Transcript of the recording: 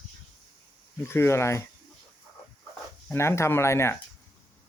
มันคืออะไร น้ำทำอะไรเนี่ย